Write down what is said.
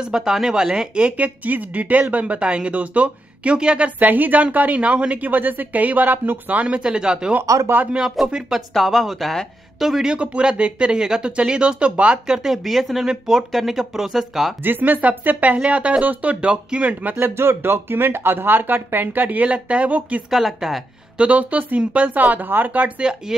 बताने वाले हैं, एक एक चीज डिटेल में बताएंगे दोस्तों, क्योंकि अगर सही जानकारी ना होने की वजह से कई बार आप नुकसान में चले जाते हो और बाद में आपको फिर पछतावा होता है। तो वीडियो को पूरा देखते रहिएगा। तो चलिए दोस्तों बात करते हैं बीएसएनएल में पोर्ट करने के प्रोसेस का, जिसमें सबसे पहले आता है दोस्तों डॉक्यूमेंट, मतलब जो document Aadhaar card, PAN card ये लगता है वो किसका लगता है। तो दोस्तों सिंपल सा आधार कार्ड से ये